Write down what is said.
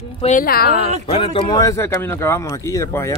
Fue la... Bueno, ¿cómo es el camino que vamos aquí y después allá?